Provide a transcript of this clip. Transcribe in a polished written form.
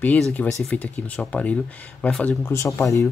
Limpeza que vai ser feita aqui no seu aparelho vai fazer com que o seu aparelho.